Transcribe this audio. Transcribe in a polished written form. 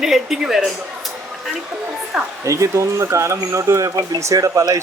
Heading വേറെ എന്തോ. അതാണ് ഇപ്പോഴത്തെ അവസ്ഥ. എനിക്ക് തോന്നുന്നു കാലം മുന്നോട്ട് പോയപ്പോൾ ബിൻസിയുടെ പല